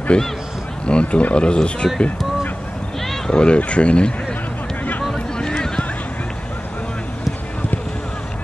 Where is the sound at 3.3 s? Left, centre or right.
Left.